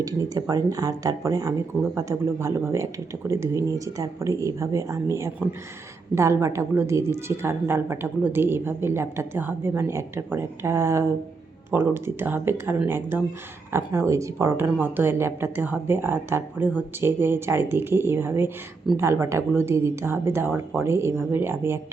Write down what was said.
কেটে নিতে পারেন। আর তারপরে আমি কুমড়ো পাতাগুলো ভালোভাবে একটা একটা করে ধুয়ে নিয়েছি। তারপরে এইভাবে আমি এখন ডাল বাটাগুলো দিয়ে দিচ্ছি, কারণ ডাল বাটাগুলো দিয়ে এইভাবে ল্যাপটাতে হবে, মানে একটার পর একটা পলট দিতে হবে, কারণ একদম আপনার ওই যে পরোটার মতো ল্যাপটাতে হবে। আর তারপরে হচ্ছে যে চারিদিকে এভাবে ডাল বাটাগুলো দিয়ে দিতে হবে। দেওয়ার পরে এভাবে আমি একটা।